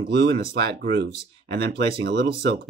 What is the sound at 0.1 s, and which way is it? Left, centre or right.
Speech, right.